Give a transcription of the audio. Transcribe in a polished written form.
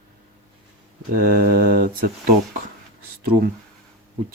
Це ток, струм.